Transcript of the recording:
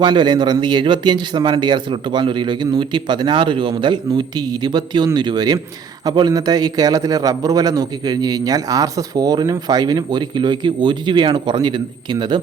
വില എന്ന് പറയുന്നത് 75% DRC ഒട്ടുപാലിന് ഒരു കിലോയ്ക്ക് 116 രൂപ മുതൽ 121 രൂപ വരെ. അപ്പോൾ ഇന്നത്തെ ഈ കേരളത്തിലെ റബ്ബർ വില നോക്കിക്കഴിഞ്ഞ് കഴിഞ്ഞാൽ RSS 4-നും 5-നും ഒരു കിലോയ്ക്ക് 1 രൂപയാണ് കുറഞ്ഞിരിക്കുന്നത്.